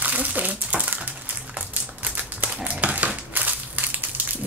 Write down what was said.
We'll see. All right.